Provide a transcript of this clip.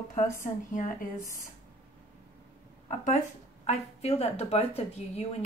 Person here is both, I feel that the both of you, you and